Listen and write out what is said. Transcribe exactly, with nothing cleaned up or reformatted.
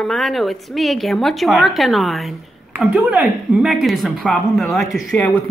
Romano, it's me again. What you Hi. Working on? I'm doing a mechanism problem that I'd like to share with